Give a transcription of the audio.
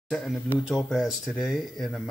Set in the blue topaz today in a